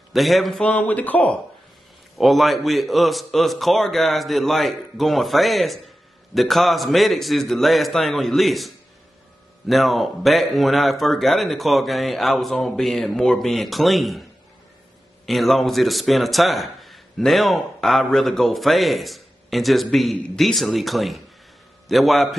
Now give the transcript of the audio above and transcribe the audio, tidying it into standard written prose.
They having fun with the car. Or like with us car guys that like going fast, the cosmetics is the last thing on your list. Now, back when I first got in the car game, I was on being clean. And long as it'll spin a tire. Now, I'd rather go fast and just be decently clean. That's why